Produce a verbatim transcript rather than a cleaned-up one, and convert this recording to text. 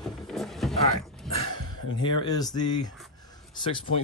All right, and here is the six point